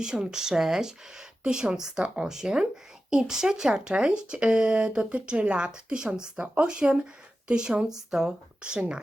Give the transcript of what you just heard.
1106, 1108 i trzecia część dotyczy lat 1108, 1113.